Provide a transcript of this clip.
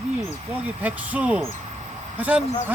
저기 백수, 화산.